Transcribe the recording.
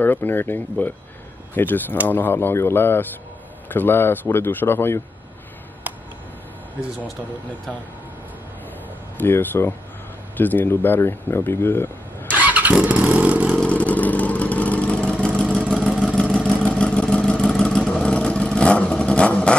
Up and everything, but it just, I don't know how long it will last. Cause last, what it do, shut off on you? It just won't start up next time. Yeah, so just need a new battery, that'll be good.